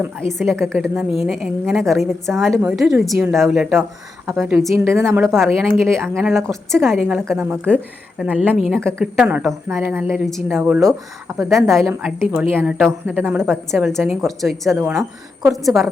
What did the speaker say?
ഐസിലൊക്കെ കിടുന്ന മീൻ എങ്ങനെ കറി വെച്ചാലും ഒരു രുചിയും ഉണ്ടാവില്ല കേട്ടോ. അപ്പം രുചി ഉണ്ടെന്ന് നമ്മൾ പറയണമെങ്കിൽ അങ്ങനെയുള്ള കുറച്ച് കാര്യങ്ങളൊക്കെ നമുക്ക് നല്ല മീനൊക്കെ കിട്ടണം കേട്ടോ, എന്നാലേ നല്ല രുചി ഉണ്ടാവുള്ളൂ. അപ്പോൾ ഇതെന്തായാലും അടിപൊളിയാണ് കേട്ടോ. എന്നിട്ട് നമ്മൾ പച്ച വെളിച്ചെണ്ണയും കുറച്ച് ഒഴിച്ച് അത് വേണം കുറച്ച്.